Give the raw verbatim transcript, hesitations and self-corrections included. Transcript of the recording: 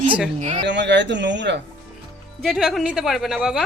আমার গায়ে তো নোংরা। জেঠু এখন নিতে পারবে না বাবা।